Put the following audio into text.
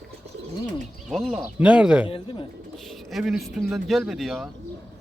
Valla. Nerede? Geldi mi? Evin üstünden gelmedi ya.